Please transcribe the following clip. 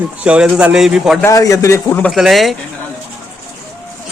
शौर्याचं चाललंय, मी फोडणार. यातून एक फोडून बसलेला आहे.